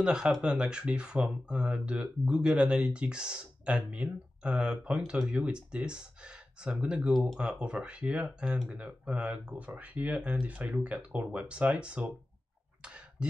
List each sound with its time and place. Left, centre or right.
0.0 s speech: centre
7.1 s speech: centre
7.3 s speech: centre
12.8 s a sound: centre